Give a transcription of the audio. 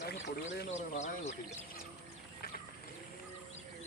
പൊടിവല എന്ന് പറയുന്ന സാധനം കിട്ടില്ല.